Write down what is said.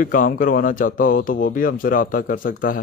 काम करवाना चाहता हो तो वो भी हमसे राब्ता कर सकता है।